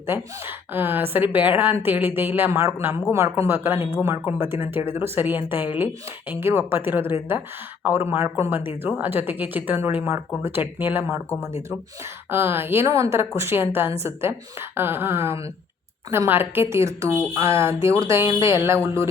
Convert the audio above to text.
ಸರಿ ಬೇಡ ಅಂತ ಹೇಳಿದ್ದೆ, ಇಲ್ಲ ನಮಗೂ ಮಾಡ್ಕೊಂಡು ಬೇಕಲ್ಲ, ನಿಮಗೂ ಮಾಡ್ಕೊಂಡು ಬರ್ತೀನಿ ಅಂತ ಹೇಳಿದರು. ಸರಿ ಅಂತ ಹೇಳಿ ಹೆಂಗಿರು ಒಪ್ಪತ್ತಿರೋದ್ರಿಂದ ಅವರು ಮಾಡ್ಕೊಂಡು ಬಂದಿದ್ದರು. ಜೊತೆಗೆ ಚಿತ್ರಾನ್ನ ಹುಳಿ ಮಾಡಿಕೊಂಡು ಚಟ್ನಿ ಎಲ್ಲ ಮಾಡ್ಕೊಂಬಂದಿದ್ರು. ಏನೋ ಒಂಥರ ಖುಷಿ ಅಂತ ಅನಿಸುತ್ತೆ. ನಮ್ಮ ಹರಕೆ ತೀರ್ತು, ದೇವ್ರ ದಯೆಯಿಂದ ಎಲ್ಲ ಹುಲ್ಲೂರಿ.